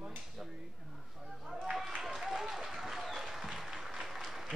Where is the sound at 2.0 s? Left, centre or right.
Centre.